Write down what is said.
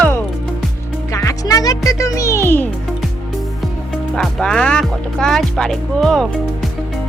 গাছ লাগাচ্ছ তুমি? বাবা, কত কাজ পারে গো।